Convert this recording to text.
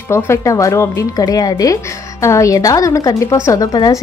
பர்ஃபெக்டாக வரும் அப்படின்னு கிடையாது. ஏதாவது ஒன்று கண்டிப்பாக சொதப்ப தான்.